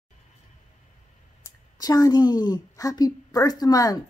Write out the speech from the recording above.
Johnny, happy birth month.